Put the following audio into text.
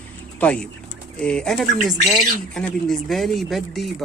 طيب أنا بالنسبة لي بدي.